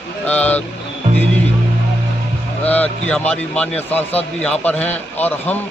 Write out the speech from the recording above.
टिहरी की हमारी माननीय सांसद भी यहाँ पर हैं और हम।